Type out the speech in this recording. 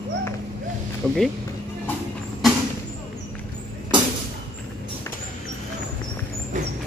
Oke.